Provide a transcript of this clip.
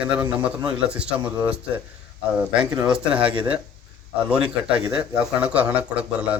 Canara bank ನಮ್ಮ ಹತ್ರನೂ ಇಲ್ಲ. ಸಿಸ್ಟಮ್ ವ್ಯವಸ್ಥೆ, ಬ್ಯಾಂಕಿನ ವ್ಯವಸ್ಥೆನೇ ಆಗಿದೆ. ಆ ಲೋನಿಗೆ ಕಟ್ಟಾಗಿದೆ. ಯಾವ ಕಾರಣಕ್ಕೂ ಆ ಹಣ ಕೊಡೋಕ್ಕೆ ಬರಲ್ಲ.